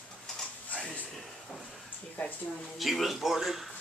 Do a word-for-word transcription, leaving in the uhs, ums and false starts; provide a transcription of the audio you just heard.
You guys doing anything? She was born in.